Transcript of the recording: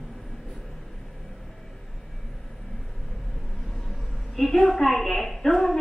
地上階です。ドアが